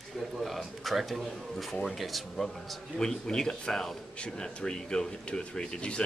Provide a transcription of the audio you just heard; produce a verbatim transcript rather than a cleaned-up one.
Um, correct it, move forward, and get some road wins. When you, when you got fouled shooting that three, you go hit two or three. Did you think?